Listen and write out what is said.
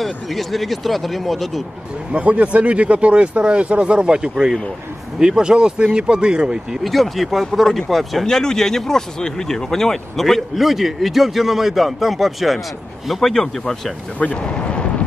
Если регистратор ему отдадут. Находятся люди, которые стараются разорвать Украину. И, пожалуйста, им не подыгрывайте. Идемте и по дороге пообщаемся. У меня люди, я не брошу своих людей, вы понимаете? Ну, люди, идемте на Майдан, там пообщаемся. Ну, пойдемте пообщаемся, пойдем.